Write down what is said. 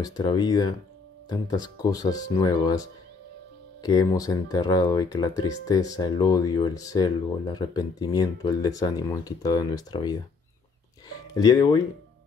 Nuestra vida tantas cosas nuevas que hemos enterrado y que la tristeza, el odio, el celo, el arrepentimiento, el desánimo han quitado de nuestra vida. El día de hoy